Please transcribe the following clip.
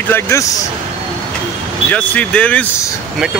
Like this, just see, there is metro.